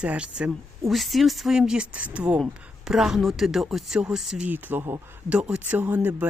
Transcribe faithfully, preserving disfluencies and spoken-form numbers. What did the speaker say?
Серцем, усім своїм єством прагнути до оцього світлого, до оцього небесного.